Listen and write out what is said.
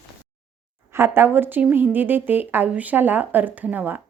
हातावरची मेहंदी देते आयुष्याला अर्थ नवा.